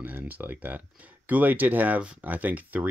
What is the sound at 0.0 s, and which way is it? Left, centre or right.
Speech, right.